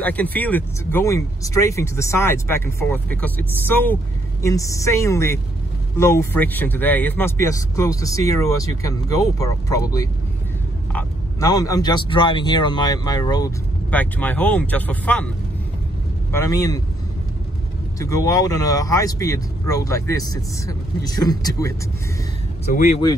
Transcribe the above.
I can feel it going, strafing to the sides back and forth because it's so insanely low friction today. It must be as close to zero as you can go, probably. Now I'm just driving here on my road back to my home just for fun. But I mean, to go out on a high-speed road like this, it's you shouldn't do it. So we